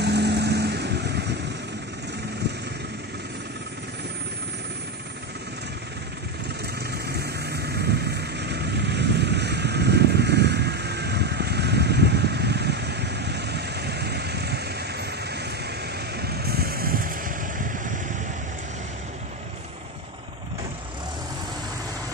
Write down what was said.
(no speech)